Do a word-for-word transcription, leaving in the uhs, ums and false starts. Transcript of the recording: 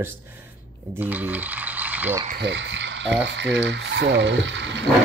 D B will pick after. So.